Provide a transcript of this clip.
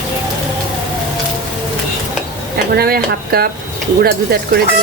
এখন আমি half cup গুঁড়া দুধ অ্যাড করে দিলাম।